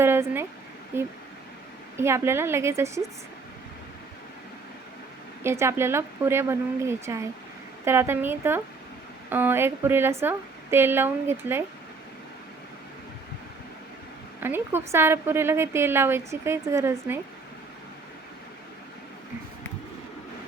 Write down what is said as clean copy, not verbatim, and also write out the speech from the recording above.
गरज नाही. ही आपल्याला लगेच अशीच याच्या आपल्याला पुऱ्या बनवून घ्यायच्या आहे. तर आता मी इथं एक पुरीला असं तेल लावून घेतलं आहे आणि खूप साऱ्या पुरीला काही तेल लावायची काहीच गरज नाही.